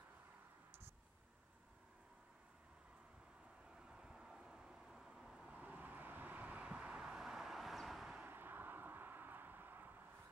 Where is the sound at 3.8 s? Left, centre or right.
Centre.